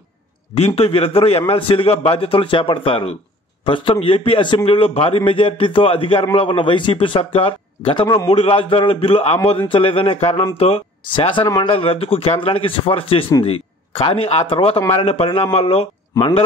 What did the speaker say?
దీంతో వీరిద్దరూ ఎమ్మెల్సీలుగా బాధ్యతలు చేపడతారు. ప్రస్తుతం ఏపీ అసెంబ్లీలో భారీ మెజారిటీతో అధికారంలో ఉన్న వైసీపీ సర్కార్ గతంలో 3 రాజధానుల బిల్లు ఆమోదించలేదనే కారణంతో శాసన మండలి రద్దుకు కేంద్రానికి సిఫారసు చేసింది. కానీ ఆ తర్వాత మారిన పరిణామాల్లో మండలి